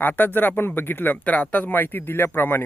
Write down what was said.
आताच जर आपण बघितलं तर आताच माहिती दिल्याप्रमाणे.